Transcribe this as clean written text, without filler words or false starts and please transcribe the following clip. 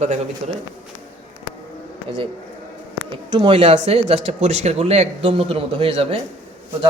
দেখো ভিতরে, এই যে একটু ময়লা আছে, জাস্ট পরিষ্কার করলে একদম নতুন মতো হয়ে যাবে। তো।